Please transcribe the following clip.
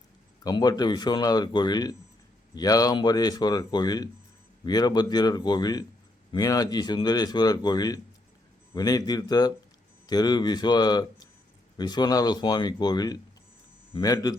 கம்பட்ட விஸ்வநாதர் கோவில், ஏகாம்பரேஸ்வரர் கோவில், வீரபத்திரர் கோவில், மீனாட்சி சுந்தரேஸ்வரர் கோவில், வினை தீர்த்த தெரு விஸ்வநாத சுவாமி கோவில், மேட்டு.